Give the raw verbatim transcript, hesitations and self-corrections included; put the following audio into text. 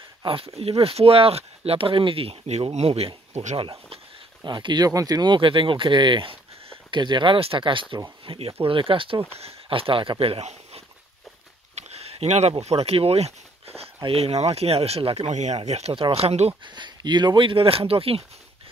Je vais voir l'après-midi. Digo, muy bien, pues hala. Aquí yo continúo, que tengo que, que llegar hasta Castro y después de Castro hasta la Capela. Y nada, pues por aquí voy. Ahí hay una máquina, esa es la máquina que está trabajando. Y lo voy a ir dejando aquí.